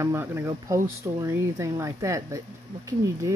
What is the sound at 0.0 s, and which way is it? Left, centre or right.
Speech, centre.